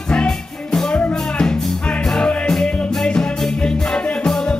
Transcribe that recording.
Take you for a ride. I know a little place and we can get there for the